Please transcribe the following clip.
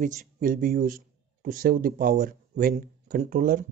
Which will be used to save the power when controller